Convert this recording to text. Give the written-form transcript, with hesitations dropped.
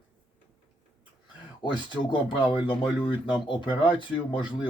Ось цілком правильно малюють нам операцію, можливо.